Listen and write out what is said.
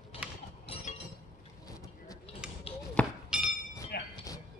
Yeah.